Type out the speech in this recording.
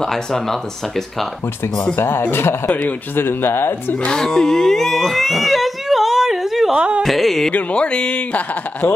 Put ice in my mouth and suck his cock. What do you think about that? Are you interested in that? No. Yes, you are. Yes, you are. Hey, good morning.